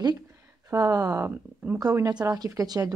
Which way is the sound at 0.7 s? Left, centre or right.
Right.